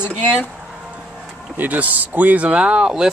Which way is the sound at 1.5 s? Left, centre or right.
Right.